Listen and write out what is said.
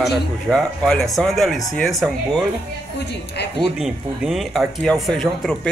Maracujá. Olha, só uma delícia. Esse é um bolo. Pudim. Pudim, pudim. Aqui é o feijão tropeiro.